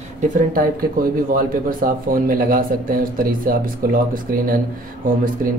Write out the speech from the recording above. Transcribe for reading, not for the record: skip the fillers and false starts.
Different type के कोई भी वॉलपेपर्स आप फ़ोन में लगा सकते हैं। उस तरीके से आप इसको lock screen and home screen।